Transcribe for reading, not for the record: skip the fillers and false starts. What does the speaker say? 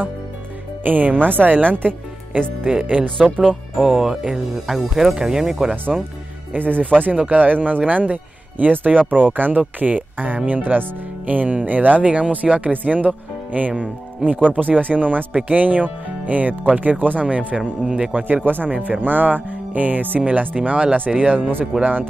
Más adelante, el soplo o el agujero que había en mi corazón se fue haciendo cada vez más grande, y esto iba provocando que mientras en edad, digamos, iba creciendo, mi cuerpo se iba haciendo más pequeño, de cualquier cosa me enfermaba, si me lastimaba las heridas no se curaban.